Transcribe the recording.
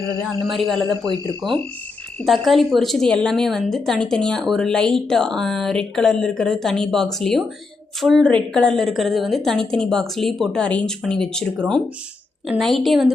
அந்த மாதிரி வேலை தான் போயிட்டுருக்கோம். தக்காளி பொரிச்சது எல்லாமே வந்து தனித்தனியாக ஒரு லைட்டாக ரெட் கலரில் இருக்கிறது தனி பாக்ஸ்லேயும், ஃபுல் ரெட் கலரில் இருக்கிறது வந்து தனித்தனி பாக்ஸ்லேயும் போட்டு அரேஞ்ச் பண்ணி வச்சுருக்குறோம். நைட்டே வந்து.